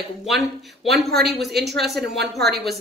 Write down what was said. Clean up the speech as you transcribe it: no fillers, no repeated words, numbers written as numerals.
One party was interested and one party was